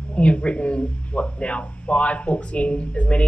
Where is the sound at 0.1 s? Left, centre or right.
Left.